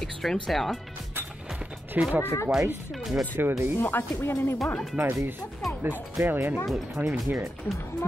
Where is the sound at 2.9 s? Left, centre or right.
Centre.